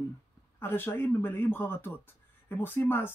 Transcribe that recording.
הרשעים הם מלאים חרטות. הם עושים מעשים.